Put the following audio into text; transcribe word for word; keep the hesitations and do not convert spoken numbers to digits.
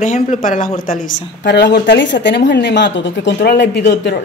Por ejemplo, para las hortalizas. Para las hortalizas tenemos el nemátodo que controla el lepidóptero.